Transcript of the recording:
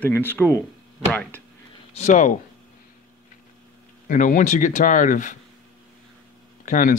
Thing in school. Right. So, you know, once you get tired of counting